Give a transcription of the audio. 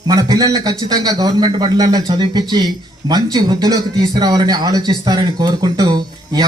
మన పిల్లల్ని ఖచ్చితంగా గవర్నమెంట్ బడులలో చదివించి మంచి వృద్ధిలోకి తీసుకురావాలని ఆలోచిస్తారని కోరుకుంటూ ఈ.